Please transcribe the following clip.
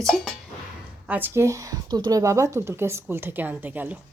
আজকে তুলতুলের বাবা তুলতুলকে স্কুল থেকে আনতে গেল।